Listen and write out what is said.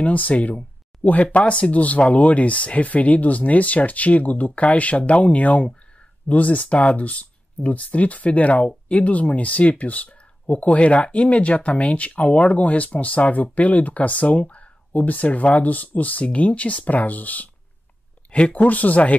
Financeiro. O repasse dos valores referidos neste artigo do Caixa da União, dos Estados, do Distrito Federal e dos Municípios ocorrerá imediatamente ao órgão responsável pela educação, observados os seguintes prazos. Recursos.